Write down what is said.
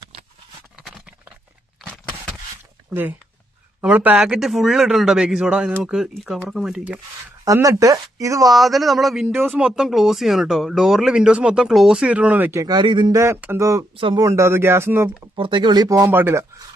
അതെ, നമ്മൾ packet full ഇട്ടിട്ടുണ്ടോ baking soda. ഇത് നമുക്ക് ഈ കവറൊക്കെ മാറ്റി വയ്ക്കാം. എന്നിട്ട് ഇത് വാതിൽ നമ്മളെ വിൻഡോസ് മൊത്തം ക്ലോസ് ചെയ്യണം കേട്ടോ. ഡോറിൽ വിൻഡോസ് മൊത്തം ക്ലോസ് ചെയ്തിട്ട് വേണം വെക്കാൻ. കാര്യം ഇതിന്റെ എന്തോ സംഭവം ഉണ്ട്, അത് ഗ്യാസ് ഒന്നും പുറത്തേക്ക് വെളിയിൽ പോകാൻ പാടില്ല.